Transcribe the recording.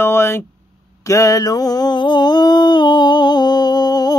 يتوكلون.